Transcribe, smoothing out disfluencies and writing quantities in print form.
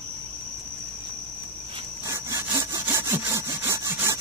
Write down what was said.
(no speech)